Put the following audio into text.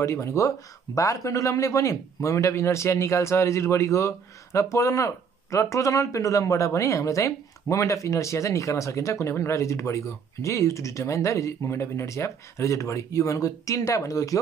बडी भनेको बार पेन्डुलमले पनि moment of inertia निकाल्छ रिजिड बडीको, र टोर्सनल पेन्डुलमबाट पनि हामीले चाहिँ moment of inertia चाहिँ निकाल्न सकिन्छ कुनै पनि एउटा रिजिड बडीको। Use to determine the moment of inertia of rigid body. यो भनेको तिनवटा भनेको के हो?